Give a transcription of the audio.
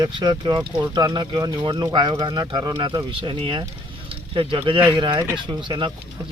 अध्यक्ष किंवा कोर्टानं किंवा निवडणूक आयोगानं ठरवण्याचा विषय नाही आहे. हे जगजाहीर आहे की शिवसेना कोणाची.